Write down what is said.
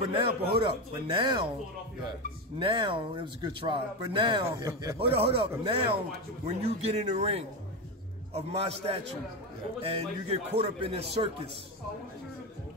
But hold up. But now, it was a good try. But now, hold up. Now, when you get in the ring of my statue and you get caught up in this circus,